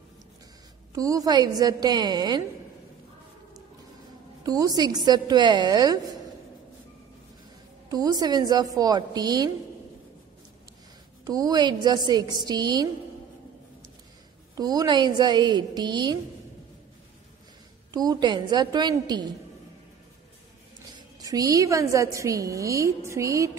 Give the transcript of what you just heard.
2 5s are 10, 2 6s are 12, 2 7s are 14, 2 8s are 16, 2 9s are 18, 2 10s are 20. 3 1s are 3, 3.